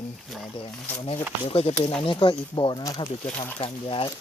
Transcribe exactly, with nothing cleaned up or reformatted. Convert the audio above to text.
แหนแดงนะครับอันนี้ก็เดี๋ยวก็จะเป็นอันนี้ก็อีกบ่อนะครับ เดี๋ยวจะทำการย้าย